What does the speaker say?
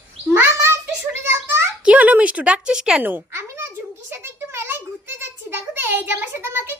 মা মা, একটু শুনে যাও তো। কি হলো মিষ্টু, ডাকছিস কেন? আমি না ঝুমকির সাথে একটু মেলায় ঘুরতে যাচ্ছি, দেখো তো এই জামার সাথে আমাকে।